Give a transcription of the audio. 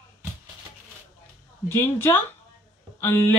Ginger and